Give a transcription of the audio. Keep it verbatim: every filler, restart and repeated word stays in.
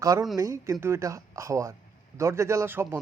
কারণ নেই, কিন্তু এটা হওয়ার। দরজা জানলা সব বন্ধ।